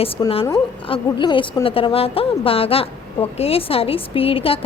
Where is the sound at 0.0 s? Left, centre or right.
Left.